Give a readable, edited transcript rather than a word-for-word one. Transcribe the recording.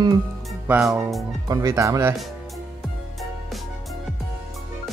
Vào con V8 ở đây.